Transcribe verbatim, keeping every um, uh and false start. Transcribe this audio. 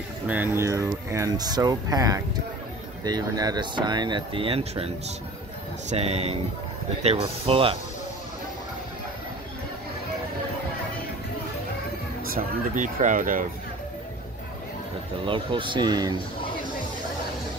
Menu and so packed, they even had a sign at the entrance saying that they were full up. Something to be proud of, that the local scene.